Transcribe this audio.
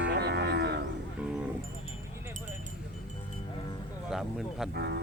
30,000